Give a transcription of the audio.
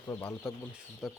আপনারা ভালো থাকবেন, সুস্থ থাকবেন।